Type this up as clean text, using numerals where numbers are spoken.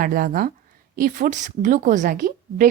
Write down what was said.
ಮಾಡಿದಾಗ ಈ foods glucose ಆಗಿ ಬ್ರೇಕ್.